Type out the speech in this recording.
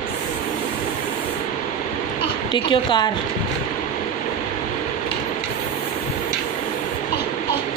Take your car.